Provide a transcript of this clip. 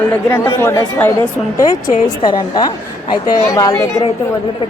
దగ్గర అంటే 4 days 5 days ఉంటే చేయిస్తారంట. అయితే వాళ్ళ దగ్గర అయితే వదిలిపెట్టి.